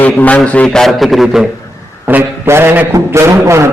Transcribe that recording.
માનસિક, આર્થિક રીતે, અને ત્યારે એને ખૂબ જરૂર પણ હતી.